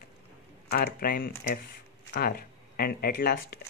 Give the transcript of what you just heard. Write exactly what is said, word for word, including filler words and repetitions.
R prime F R, and at last.